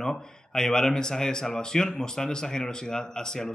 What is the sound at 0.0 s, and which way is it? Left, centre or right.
Speech, centre.